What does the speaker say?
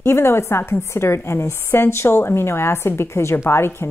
Even though it's not considered an essential amino acid because your body can